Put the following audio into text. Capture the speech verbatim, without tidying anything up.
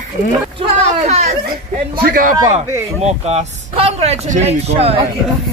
To more cars and more Shika hapa. driving. More cars. Congratulations.